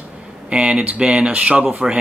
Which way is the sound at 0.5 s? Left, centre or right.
Right.